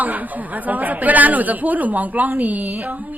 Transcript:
ของอาจารย์ก็จะเป็น เวลาหนูจะพูดหนูมองกล้องนี้